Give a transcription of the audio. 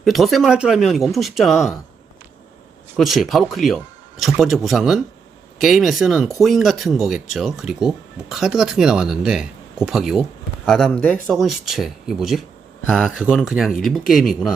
덧셈만 할 줄 알면 이거 엄청 쉽잖아. 그렇지, 바로 클리어. 첫 번째 보상은 게임에 쓰는 코인 같은 거겠죠. 그리고 뭐 카드 같은 게 나왔는데 곱하기 5. 아담 대 썩은 시체. 이게 뭐지? 아, 그거는 그냥 일부 게임이구나.